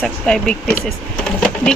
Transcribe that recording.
सकता है big pieces. Big.